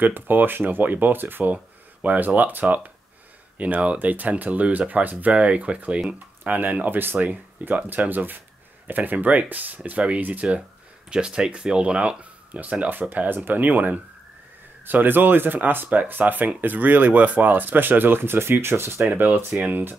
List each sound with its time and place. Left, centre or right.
0.0 s speech: right